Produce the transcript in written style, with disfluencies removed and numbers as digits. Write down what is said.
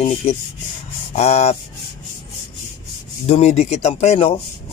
Dumidikit at dumidikit ang preno.